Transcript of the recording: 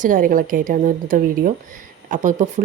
കാര്യങ്ങളൊക്കെ ആയിട്ടാണ് ഇന്നത്തെ വീഡിയോ. അപ്പോൾ ഇപ്പോൾ ഫുൾ.